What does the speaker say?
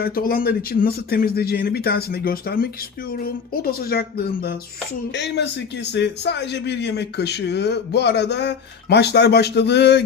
Olanlar için nasıl temizleyeceğini bir tanesini göstermek istiyorum. Oda sıcaklığında su, elma sirkesi, sadece bir yemek kaşığı. Bu arada maçlar başladı.